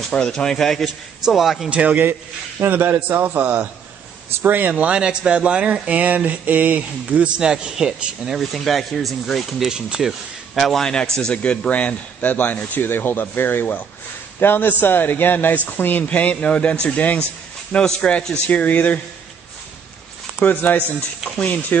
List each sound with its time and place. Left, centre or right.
0.1 s speech: centre
1.2 s speech: centre
1.7 s speech: right
2.6 s a man's voice: right
7.3 s speech: centre
8.4 s speech: centre
9.7 s speech: centre
10.5 s a man's voice: centre; by 18.9 s left
20.3 s speech: left